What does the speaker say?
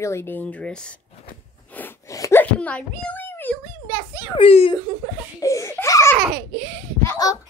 Really dangerous. Look at my really, really messy room. Hey! Uh-oh.